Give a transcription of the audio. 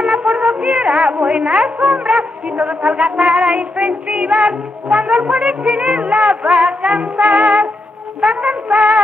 Por doquiera buena sombra y todo algazara y festival cuando el polichinela va a cantar, va a cantar.